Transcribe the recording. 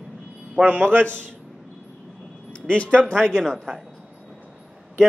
પણ મગજ ડિસ્ટર્બ થાય કે ન થાય? કે?